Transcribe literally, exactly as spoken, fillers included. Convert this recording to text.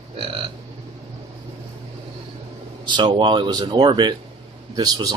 That. So while it was in orbit, this was